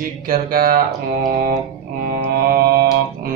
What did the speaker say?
Jigar, Kak. Ngok ngok.